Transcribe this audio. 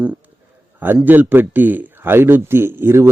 அஞ்சல் பெட்டி 520.